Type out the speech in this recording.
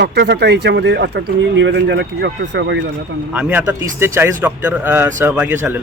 Doctors आता याच्यामध्ये आता तुम्ही निवेदन द्यायला किती डॉक्टर सहभागी झालात आंदोलनात? आम्ही आता 30 ते 40 डॉक्टर सहभागी झालेलो.